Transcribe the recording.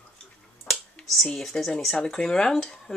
See if there's any salad cream around.